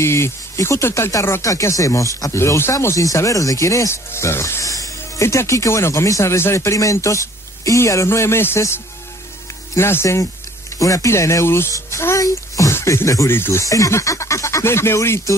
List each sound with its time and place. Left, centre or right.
0.0 s speech: left
1.4 s speech: left
10.8 s speech: left
12.2 s a sound: left
12.8 s speech: left